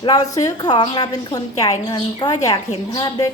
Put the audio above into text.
เราซื้อของเราเป็นคนจ่ายเงินก็อยากเห็นภาพด้วย